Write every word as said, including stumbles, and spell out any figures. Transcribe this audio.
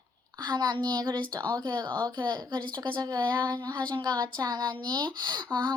하나니 그리스도 어, 그, 어, 그, 그리스도께서 교회 하심과 같이 하나니 어,